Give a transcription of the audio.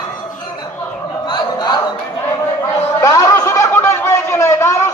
दारू सुद्धा कुठेच प्यायची नाही दारू.